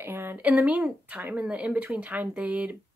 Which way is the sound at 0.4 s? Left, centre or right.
Right.